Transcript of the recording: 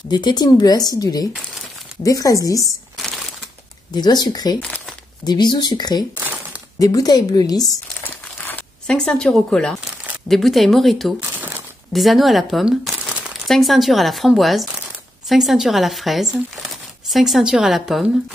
Des tétines bleues acidulées, des fraises lisses, des doigts sucrés, des bisous sucrés, des bouteilles bleues lisses, 5 ceintures au cola, des bouteilles Morito, des anneaux à la pomme, 5 ceintures à la framboise, 5 ceintures à la fraise, 5 ceintures à la pomme.